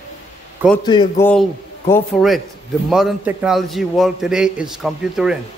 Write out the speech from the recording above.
Go to your goal, go for it. The modern technology world today is computering.